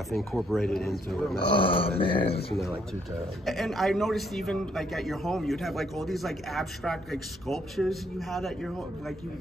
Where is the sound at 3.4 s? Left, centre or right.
Centre.